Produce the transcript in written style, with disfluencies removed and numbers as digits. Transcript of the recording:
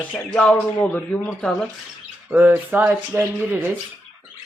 Yavrulu olur, yumurtalı sahiplendiririz.